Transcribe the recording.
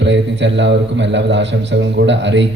പ്രയത്നിച്ച എല്ലാവർക്കും എല്ലാവിധ ആശംസകളും കൂടെ അറിയിക്കും.